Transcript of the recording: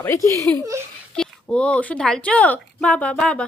কি কি ও ওষুধ ঢালছো? বাবা বাবা।